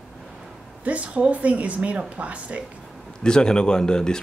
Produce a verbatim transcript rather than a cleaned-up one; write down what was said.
This whole thing is made of plastic. This one cannot go under this.